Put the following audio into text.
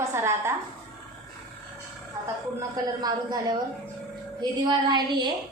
पसारा आता आता पूर्ण कलर मारून झाल्यावर ही दिवार राहिली आहे.